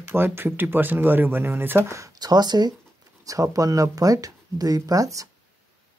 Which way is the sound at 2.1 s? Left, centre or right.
Right.